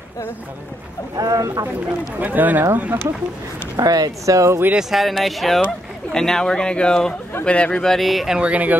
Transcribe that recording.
Don't know? All right, so we just had a nice show, and now we're gonna go with everybody, and we're gonna go